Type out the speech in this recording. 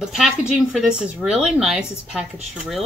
The packaging for this is really nice. It's packaged really